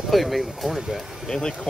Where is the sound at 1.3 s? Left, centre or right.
Left.